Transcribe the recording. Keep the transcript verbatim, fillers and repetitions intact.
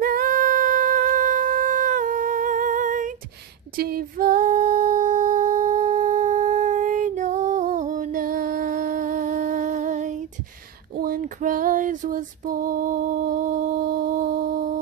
night divine, oh night, when Christ was born.